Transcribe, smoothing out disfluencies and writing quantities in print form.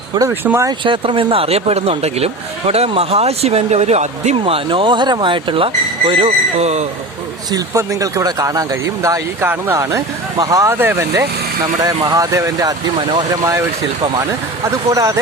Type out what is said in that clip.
ഇവിടെ വിഷ്ണുമായ ക്ഷേത്രം എന്ന് അറിയപ്പെടുന്നുണ്ടെങ്കിലും ഇവിടെ മഹാശിവന്റെ ഒരു അതിമനോഹരമായിട്ടുള്ള ഒരു ശില്പം നിങ്ങൾക്കിവിടെ കാണാൻ കഴിയും. ഈ കാണുന്നതാണ് നമ്മുടെ മഹാദേവന്റെ അതിമനോഹരമായ ഒരു ശില്പമാണ്. അതുകൂടാതെ